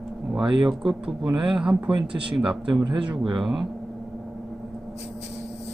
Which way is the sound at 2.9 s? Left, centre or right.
Right.